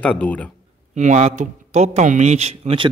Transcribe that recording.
Ditadura. Um ato totalmente